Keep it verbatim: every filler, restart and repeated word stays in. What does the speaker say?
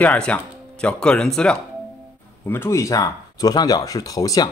第二项叫个人资料，我们注意一下，左上角是头像。